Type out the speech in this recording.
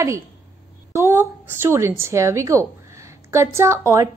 Ready? So students, here we go. कच्चा और।